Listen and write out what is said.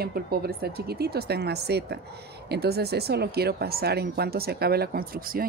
El pobre está chiquitito, está en maceta. Entonces eso lo quiero pasar en cuanto se acabe la construcción.